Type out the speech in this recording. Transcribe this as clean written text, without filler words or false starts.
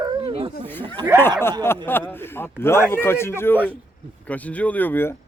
Ya bu kaçıncı oluyor? Kaçıncı oluyor bu ya?